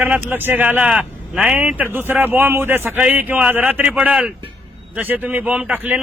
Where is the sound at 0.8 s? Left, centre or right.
Centre.